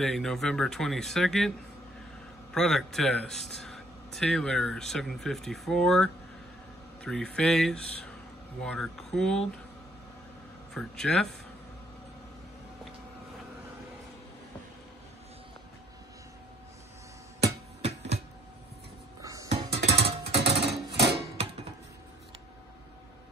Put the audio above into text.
November 22nd, product test, Taylor 754, 3-phase, water cooled for Jeff.